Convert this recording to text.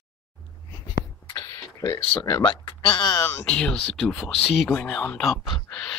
Okay, so we're back, and here's the 24C going on top.